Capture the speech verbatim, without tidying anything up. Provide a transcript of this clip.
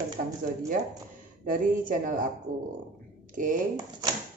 Tentang zodiak dari channel aku. Oke.